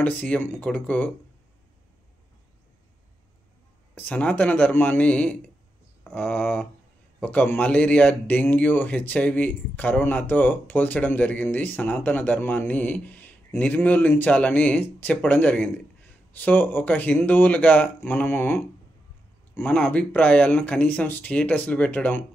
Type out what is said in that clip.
CM కొడుకు సనాతన ధర్మాన్ని ఒక malaria, dengue, HIV, కరోనాతో పోల్చడం జరిగింది. సనాతన ధర్మాన్ని నిర్మూలించాలని చెప్పడం జరిగింది. సో ఒక హిందువులుగా మనము మన అభిప్రాయాలను కనీసం స్టేటస్లు పెట్టడం.